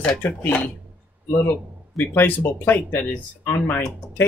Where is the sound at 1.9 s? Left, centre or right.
Left.